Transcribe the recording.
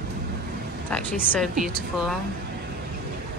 It's actually so beautiful.